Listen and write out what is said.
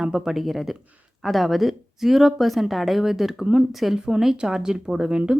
நம்பப்படுகிறது. அதாவது 0% அடைவதற்கு முன் செல்போனை சார்ஜில் போட வேண்டும்.